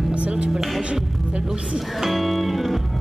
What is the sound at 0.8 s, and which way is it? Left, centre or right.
Music, right.